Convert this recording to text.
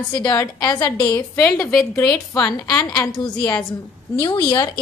Considered as a day filled with great fun and enthusiasm. New Year.